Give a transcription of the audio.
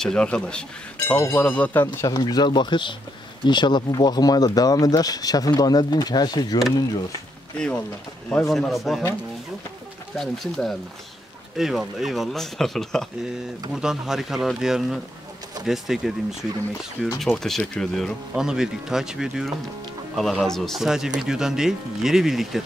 Arkadaş. Tavuklara zaten şefim güzel bakır. İnşallah bu bakımaya da devam eder. Şefim daha ne diyeyim ki, her şey gönlünce olsun. Eyvallah. Hayvanlara bakan oldu. Benim için değerlidir. Eyvallah, eyvallah. Buradan Harikalar Diyarı'nı desteklediğimi söylemek istiyorum. Çok teşekkür ediyorum. Anı birlik takip ediyorum. Allah razı olsun. Sadece videodan değil, yeri birlikte.